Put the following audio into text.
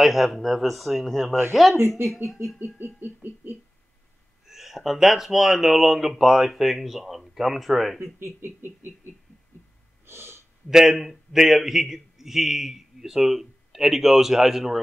I have never seen him again. And that's why I no longer buy things on Gumtree. Then so Eddie goes, he hides in a room.